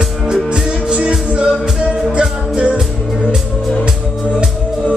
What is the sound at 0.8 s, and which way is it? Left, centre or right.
Music, right.